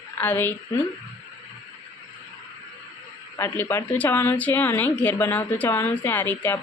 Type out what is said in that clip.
આવી રીતની પાટલી પાડતું જવાનું છે અને ઘેર બનાવતું જવાનું છે. આ રીતે.